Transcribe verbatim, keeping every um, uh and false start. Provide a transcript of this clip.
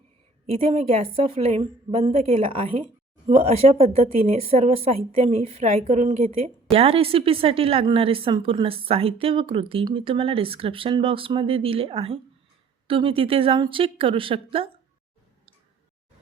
इथे मी गॅसचा फ्लेम बंद केला आहे व अशा पद्धतीने सर्व साहित्य मी फ्राय करून घेते. या रेसिपीसाठी लागणारे संपूर्ण साहित्य व कृती मी तुम्हाला डिस्क्रिप्शन बॉक्समध्ये दिले आहे, तुम्ही तिथे जाऊन चेक करू शकता.